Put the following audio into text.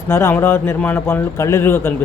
అమరావతి నిర్మాణ పనులు కళ్ళెదురుగా కనిపిస్తున్నాయి.